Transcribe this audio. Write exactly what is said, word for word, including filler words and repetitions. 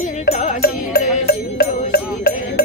일타시대 신조시대.